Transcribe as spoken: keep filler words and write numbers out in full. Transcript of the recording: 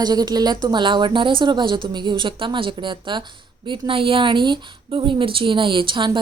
भाज्या घेतलेल्या आहेत. तुम्हाला आवडणाऱ्या सर्व भाज्या तुम्ही घेऊ शकता. माझ्याकडे आता बीट नाही आहे आणि ढोबळी मिरचीही नाही आहे. छान.